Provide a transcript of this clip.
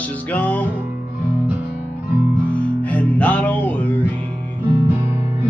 Is gone, and I don't worry.